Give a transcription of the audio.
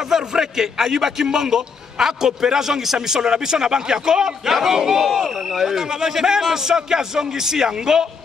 Vrai ke ayibaki mbongo, akopera, azongisa misolo na biso na banque ya Congo. Même soki azongisi yango.